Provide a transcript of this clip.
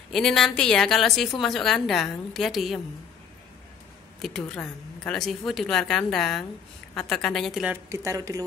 Ini nanti ya kalau Sifu masuk kandang dia diem, tiduran. Kalau Sifu di luar kandang atau kandangnya ditaruh di luar.